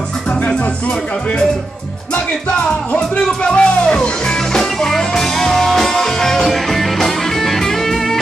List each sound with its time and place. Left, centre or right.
3.0 s speech: centre
4.6 s music: centre